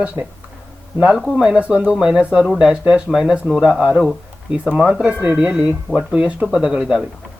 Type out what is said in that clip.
ಪ್ರಶ್ನೆ: 4 -1 -6 dash dash -106 ಈ ಸಮಾಂತರ ಶ್ರೇಣಿಯಲ್ಲಿ ಒಟ್ಟು ಎಷ್ಟು ಪದಗಳಿದ್ದಾವೆ?